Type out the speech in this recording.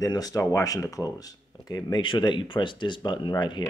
Then it'll start washing the clothes. Okay, make sure that you press this button right here.